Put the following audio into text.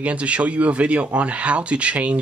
Again to show you a video on how to change